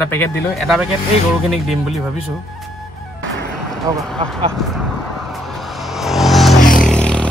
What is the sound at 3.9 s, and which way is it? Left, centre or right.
Speech, centre.